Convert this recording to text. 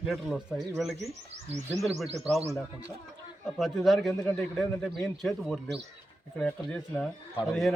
లీటర్లు వస్తాయి. వీళ్ళకి ఈ బిందెలు పెట్టే ప్రాబ్లం లేకుండా ప్రతిదానికి. ఎందుకంటే ఇక్కడ ఏంటంటే మెయిన్ చేతి బోర్లు లేవు. ఇక్కడ ఎక్కడ చేసినా 15.